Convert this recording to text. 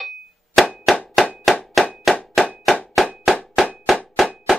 (no speech)